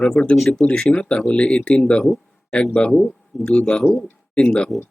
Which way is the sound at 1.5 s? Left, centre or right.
Left.